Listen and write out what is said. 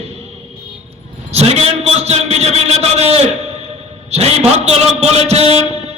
Second question BJP নেতাদের, সেই ভদ্রলোক বলেছেন।